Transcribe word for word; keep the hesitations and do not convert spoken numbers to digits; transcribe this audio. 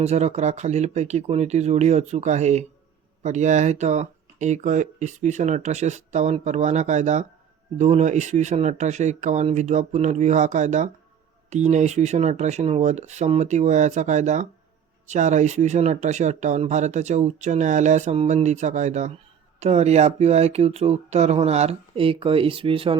हजार अकरा. खालीलपैकी कोणती जोडी अचूक आहे? पर्याय आहेत एक इसवी सन अठराशे सत्तावन्न परवाना कायदा, दोन इसवी सन अठराशे एक्कावन्न विधवा पुनर्विवाह कायदा, तीन इसवी सन अठराशे नव्वद संमती वयाचा कायदा, चार इसवी सन अठराशे अठ्ठावन्न भारताच्या उच्च न्यायालयासंबंधीचा कायदा. तर या पी वाय क्यूचं उत्तर होणार एक इसवी सन.